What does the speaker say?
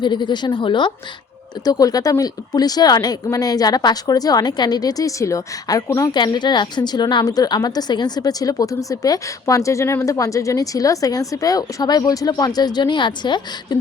Verification হলো। তো কলকাতা পুলিশের অনেক, মানে যারা পাশ করেছে অনেক ক্যান্ডিডেটই ছিল, আর কোনো ক্যান্ডিডেটের অ্যাবসেন্ট ছিল না। আমার তো সেকেন্ড শিপে ছিল, প্রথম শিপে 50 জনের মধ্যে 50 জনই ছিল। সেকেন্ড শিপে সবাই বলছিল 50 জনই আছে, কিন্তু।